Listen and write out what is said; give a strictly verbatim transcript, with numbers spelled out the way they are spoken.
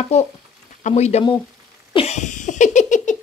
Po, amoy damo.